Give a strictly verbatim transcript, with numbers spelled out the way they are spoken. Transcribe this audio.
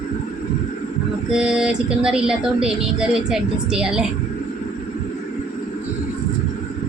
നമുക്ക് ചിക്കൻ കറി ഇല്ലാത്തതുകൊണ്ട് മീൻ കറി വെച്ച് അഡ്ജസ്റ്റ് ചെയ്യാം അല്ലേ.